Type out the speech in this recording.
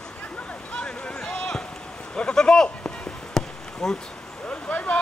Druk op de bal! Goed.